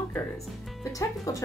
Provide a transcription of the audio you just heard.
Bonkers. The technical